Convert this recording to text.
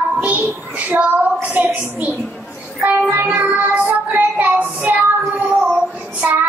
श्लोक 16. कर्मणः सुकृतस्याहुः.